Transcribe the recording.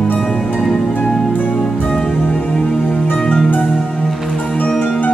(no speech)